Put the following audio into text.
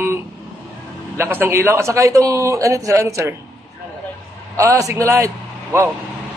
Lakas ng ilaw. At saka itong, ano ito, sir? Ano, sir? Ah, signal light. Wow.